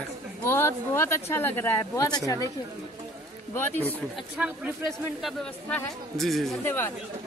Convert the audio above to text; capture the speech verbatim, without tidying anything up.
बहुत बहुत अच्छा लग रहा है, बहुत अच्छा। देखिए, बहुत ही अच्छा रिफ्रेशमेंट का व्यवस्था है। जी जी। धन्यवाद।